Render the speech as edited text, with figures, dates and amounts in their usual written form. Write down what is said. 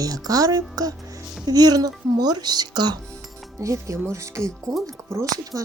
Яка рибка? Вірно, морська. Дітки, морський коник просить вас.